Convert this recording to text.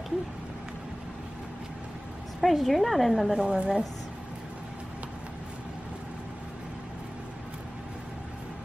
Surprised you're not in the middle of this.